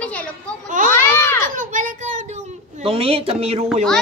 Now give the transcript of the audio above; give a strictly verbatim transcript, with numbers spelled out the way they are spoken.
ไม่ใช่ลูกกบ อ๋อต้องลงไปแล้วก็ดู ตรงนี้จะมีรูอยู่